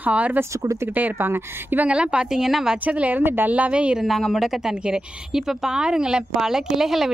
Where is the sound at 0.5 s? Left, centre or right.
Right.